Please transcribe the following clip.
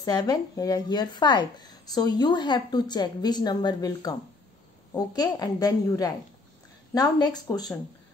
7, here 5. So you have to check which number will come. Okay, and then you write. Now next question.